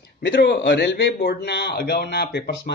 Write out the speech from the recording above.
મિત્રો, રેલવે બોર્ડના અગાઉના પેપર્સમાં.